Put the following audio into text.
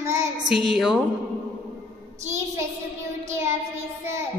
CEO. Chief Executive Officer.